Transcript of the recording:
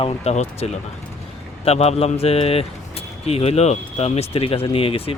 সাউন্ডটা হচ্ছিল না। তা ভাবলাম যে কি হইলো, তা মিস্ত্রির কাছে নিয়ে গেছি।